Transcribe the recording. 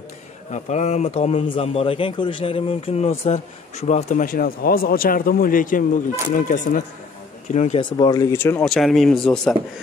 Panorama tomimiz ham bor ekan, ko'rishlaring mumkin, do'stlar. Ushbu avtomashinani hozir ochardim, lekin bu klonkasi borligi uchun ocholmaymiz, do'stlar.